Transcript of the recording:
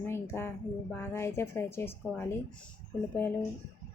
ఇంకా ఇవి బాగా అయితే ఫ్రై చేసుకోవాలి. ఉల్లిపాయలు.